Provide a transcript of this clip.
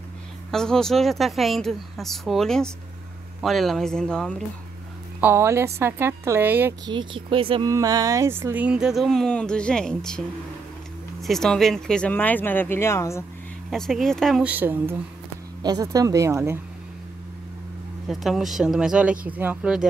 As rosas já tá caindo as folhas. Olha lá mais dendróbio. Olha essa catleia aqui, que coisa mais linda do mundo, gente. Vocês estão vendo que coisa mais maravilhosa? Essa aqui já tá murchando. Essa também, olha. Já tá murchando, mas olha aqui, tem uma flor dela.